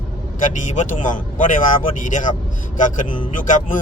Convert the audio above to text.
ก็ดีเบิดทุกหม่องบ่ได้ว่าบ่ดีเด้ครับก็ขึ้นอยู่กับมือ